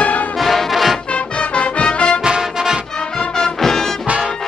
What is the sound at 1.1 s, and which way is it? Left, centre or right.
Music, left.